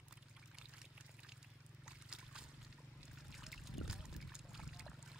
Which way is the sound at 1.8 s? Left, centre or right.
Centre.